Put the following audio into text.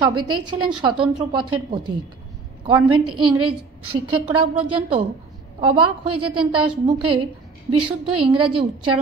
সবেতেই ছিলেন স্বতন্ত্র পথের পথিক। কনভেন্ট ইংরেজ শিক্ষকরাও পর্যন্ত অবাক হয়ে যেতেন তার মুখে বিশুদ্ধ ইংরাজি উচ্চারণ।